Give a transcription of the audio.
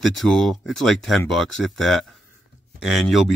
The tool, it's like 10 bucks, if that, and you'll be